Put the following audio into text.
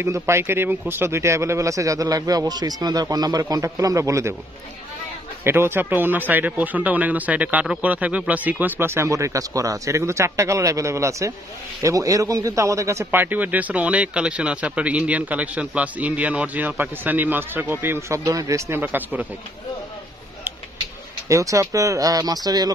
কিন্তু পাইকারি এবং খুচরা দুইটা অ্যাভেলেবেল আছে, যাদের লাগবে অবশ্যই স্ক্রিনে দেওয়া ফোন নাম্বারে কন্ট্যাক্ট করলে আমরা বলে দেবো। এটা হচ্ছে আপনার অন্য সাইডের পোর্শনটা, অনেক কিন্তু সাইডে কাটওয়ার্ক করা থাকবে, plus sequence plus embroidery কাজ করা আছে। এটা কিন্তু চারটা কালার অ্যাভেলেবেল আছে। এবং এরকম কিন্তু আমাদের কাছে পার্টি ওয়্যার ড্রেসের অনেক কালেকশন আছে, আপনার Indian collection plus Indian original Pakistani master copy এবং সব ধরনের ড্রেস নিয়ে আমরা কাজ করে থাকি। এ হচ্ছে আপনার মাস্টার ইয়েলো।